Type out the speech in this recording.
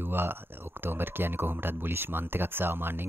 කිව්වා ඔක්තෝබර් කියන්නේ කොහොමදත් bullish month එකක් සාමාන්‍යයෙන්.